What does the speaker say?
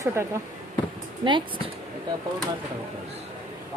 টাকা। নেক্সট। এটা পড়বে 900 টাকা প্রাইস।